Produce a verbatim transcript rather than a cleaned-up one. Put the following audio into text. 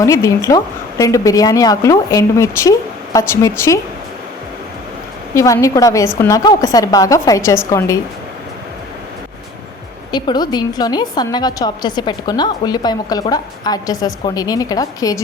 దీంట్లో రెండు బిర్యానీ ఆకులు, ఎండుమిర్చి, పచ్చిమిర్చి ఇవన్నీ కూడా వేసుకున్నాక ఒకసారి బాగా ఫ్రై చేసుకోండి. ఇప్పుడు దీంట్లోనే సన్నగా చాప్ చేసి పెట్టుకున్న ఉల్లిపాయ ముక్కలు కూడా యాడ్ చేసేసుకోండి. నేను ఇక్కడ కేజీ.